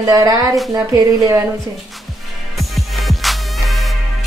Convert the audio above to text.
અંદર આ રીતના ફેરવી લેવાનું છે.